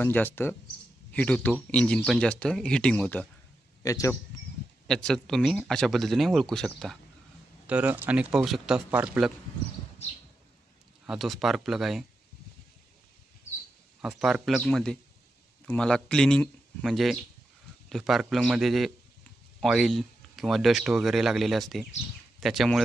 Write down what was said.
पण जास्त हीट होतो, इंजिन पण जास्त हीटिंग होतं. याचं तुम्ही अशा पद्धतीने ओळखू शकता. तर अनेक पाहू शकता स्पार्क प्लग, हा जो स्पार्क प्लग आहे, हा स्पार्क प्लगमध्ये तुम्हाला क्लिनिंग म्हणजे जो स्पार्क प्लगमध्ये जे ऑइल किंवा डस्ट वगैरे लागलेले असते त्याच्यामुळे.